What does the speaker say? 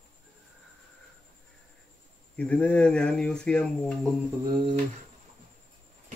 ഇതിന് ഞാൻ യൂസ് ചെയ്യാൻ പോകുന്നത്.